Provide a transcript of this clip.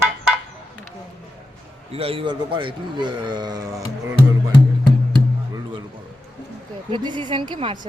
ఇది 5,000 రూపాయలు అయితే, 2,000 రూపాయలు, 2,000 రూపాయలు. ఓకే, ప్రతి సీజన్కి మార్చారు.